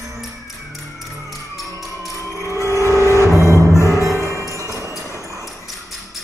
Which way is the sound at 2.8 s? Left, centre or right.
Left.